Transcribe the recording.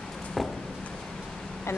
And